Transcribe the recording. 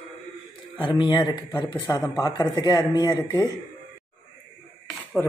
அருமையாக இருக்குது பருப்பு சாதம், பார்க்குறதுக்கே அருமையாக இருக்குது. ஒரு